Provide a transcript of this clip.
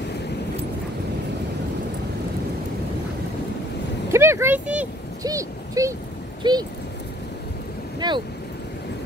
Come here, Gracie. Treat, treat, treat. No.